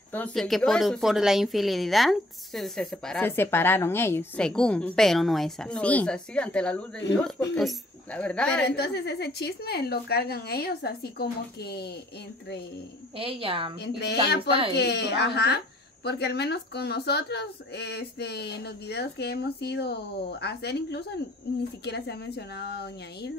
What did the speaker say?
Entonces, y que por la infidelidad se separaron. Se separaron ellos, según, pero no es así. No es así ante la luz de Dios, porque la verdad. Pero entonces ese chisme lo cargan ellos así como que entre ella, porque, ajá, porque al menos con nosotros, en los videos que hemos ido a hacer, incluso ni siquiera se ha mencionado a doña Hilda.